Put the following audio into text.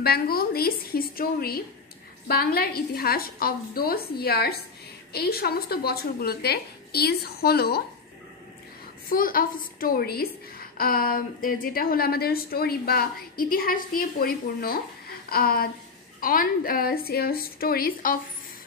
Bengalese history, বাংলার ইতিহাস, of those years, এই সমস্ত বছরগুলোতে, ইজ হলো, full of stories, যেটা হলো আমাদের স্টোরি বা ইতিহাস দিয়ে পরিপূর্ণ, on stories of.